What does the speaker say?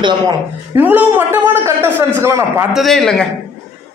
தான் போகணும். இவ்வளோ மட்டமான கண்டஸ்டன்ஸுக்கெல்லாம் நான் பார்த்ததே இல்லைங்க.